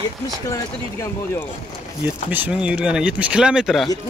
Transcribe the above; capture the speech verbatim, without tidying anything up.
yetmish kilometr yurgan bor yo'g'i. yetmish ming yurgan, yetmish kilometr.